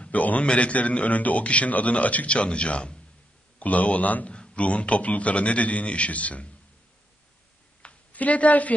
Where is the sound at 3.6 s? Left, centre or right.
Left.